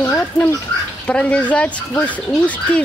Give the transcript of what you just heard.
Животным пролезать сквозь узкие.